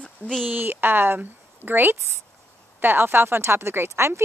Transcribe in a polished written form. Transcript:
The grates, the alfalfa on top of the grates. I'm